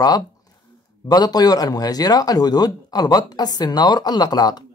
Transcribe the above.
بعض الطيور المهاجرة، الهدهد، البط، السنور، اللقلاق.